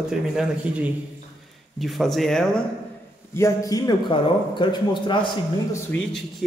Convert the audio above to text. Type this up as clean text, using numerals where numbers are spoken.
Terminando aqui de fazer ela. E aqui, meu caro, ó, quero te mostrar a segunda suíte, que